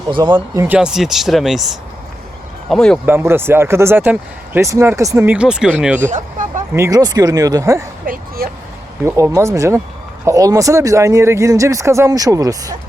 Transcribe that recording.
O zaman imkansız yetiştiremeyiz. Ama yok, ben burası. Arkada zaten resmin arkasında Migros görünüyordu. Yok baba. Migros görünüyordu. He? Belki yok. Yok, olmaz mı canım? Ha, olmasa da biz aynı yere gelince biz kazanmış oluruz.